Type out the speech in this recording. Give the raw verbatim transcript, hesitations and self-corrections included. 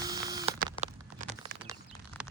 Сейчас.